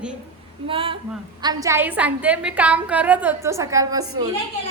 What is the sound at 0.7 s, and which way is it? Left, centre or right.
A woman's voice, centre.